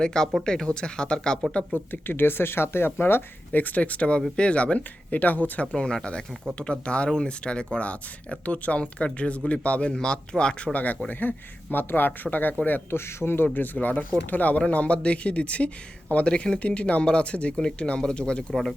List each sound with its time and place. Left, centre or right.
0.0 s speech: centre
1.9 s speech: left
3.5 s speech: left
5.2 s speech: left
5.7 s speech: left
9.9 s speech: left
10.7 s speech: left
12.9 s speech: left
13.7 s speech: left
14.7 s speech: left